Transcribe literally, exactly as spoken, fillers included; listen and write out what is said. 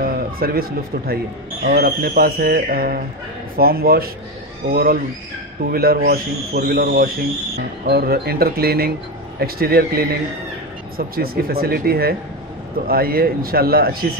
Service लुत्फ़ उठाइए। और अपने पास है foam wash, overall two wheeler washing, four wheeler washing और inter cleaning, exterior cleaning, सब चीज़ की फैसिलिटी है। तो आइए, इंशाल्लाह अच्छी।